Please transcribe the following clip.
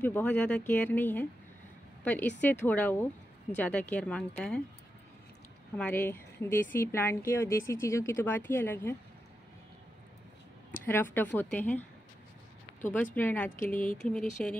भी बहुत ज़्यादा केयर नहीं है, पर इससे थोड़ा वो ज़्यादा केयर मांगता है। हमारे देसी प्लांट के और देसी चीज़ों की तो बात ही अलग है, रफ टफ होते हैं। तो बस फ्रेंड आज के लिए यही थी मेरी शेयरिंग।